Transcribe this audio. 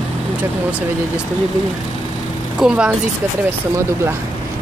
Deci acum o se vede destul de bine. Cum v-am zis că trebuie să mă duc la